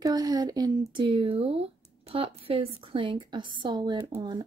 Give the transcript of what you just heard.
Go ahead and do Pop Fizz Clink, a solid on